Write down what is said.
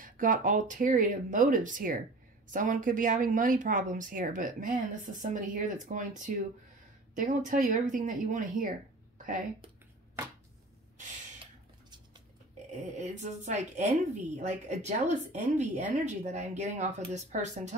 Got ulterior motives here. Someone could be having money problems here, but man, this is somebody here that's going to, they're going to tell you everything that you want to hear, okay? It's like envy, like a jealous envy energy that I'm getting off of this person.